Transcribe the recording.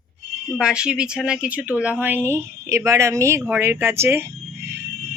বাসি বিছানা কিছু তোলা হয়নি, এবার আমি ঘরের কাছে।